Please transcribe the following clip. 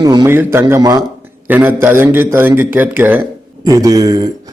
உண்மையில் தங்கமா என தயங்கி தயங்கி கேட்க, இது